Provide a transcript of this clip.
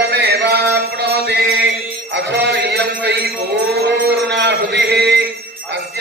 मेवाप्नोति अथो इयं वै पूर्णाहुतिः।